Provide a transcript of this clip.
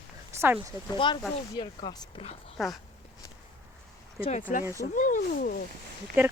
Sami sobie to Bardzo wielka sprawa. Tak. Czekaj, Pytanie.